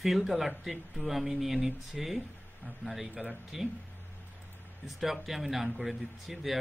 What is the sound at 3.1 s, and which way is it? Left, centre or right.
Speech, right.